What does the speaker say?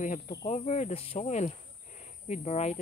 We have to cover the soil with variety.